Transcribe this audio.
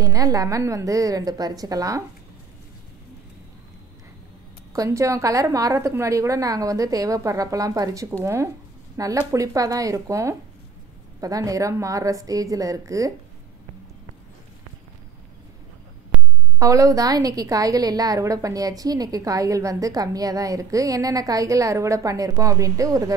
Lemon வந்து 2 பறிச்சுக்கலாம். கொஞ்சம் colour மாறுறதுக்கு முன்னாடி கூட நாங்கள் வந்து தேவைப்படுறப்பெல்லாம் பறிச்சுக்குவோம். நல்லா புளிப்பாக தான் இருக்கும். இப்போ தான் நிறம் மாறுற ஸ்டேஜில் இருக்குது. அவ்வளவுதான், இன்றைக்கி காய்கள் எல்லாம் அறுவடை பண்ணியாச்சு. இன்றைக்கி காய்கள் வந்து கம்மியாக தான் இருக்குது. என்னென்ன காய்கள் அறுவடை பண்ணியிருக்கோம் அப்படின்ட்டு ஒரு